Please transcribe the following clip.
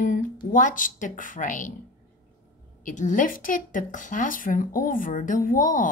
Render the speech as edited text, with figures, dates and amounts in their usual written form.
Watched the crane. It lifted the classroom over the wall.